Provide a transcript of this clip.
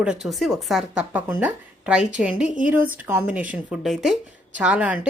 కూడా చూసి ఒకసారి తప్పకుండా ట్రై చేయండి. ఈరోజు కాంబినేషన్ ఫుడ్ అయితే చాలా అంటే.